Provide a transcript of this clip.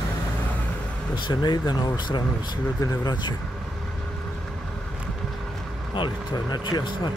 Da se ne ide na ovu stranu, da se ljudi ne vraćaju. Ali to je nečija stvar.